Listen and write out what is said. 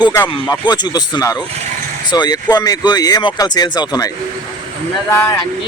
ఎక్కువగా మక్కువ చూపిస్తున్నారు. సో ఎక్కువ మీకు ఏ మొక్కలు సేల్స్ అవుతున్నాయి? మీద అన్ని.